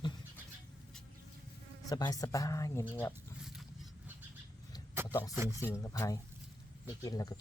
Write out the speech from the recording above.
สบายๆ เงียบๆ บ่ต้องสุงสิงกับไผ ได้กินแล้วก็